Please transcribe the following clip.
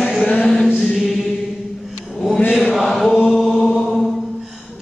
Grande o meu amor.